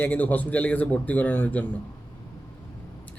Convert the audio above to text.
কিন্তু হসপিটালে গেছে ভর্তি করানোর জন্য।